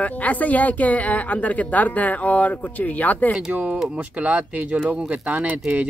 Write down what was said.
ऐसा ही है कि अंदर के दर्द हैं और कुछ यादें हैं। जो मुश्किलात थी, जो लोगों के ताने थे।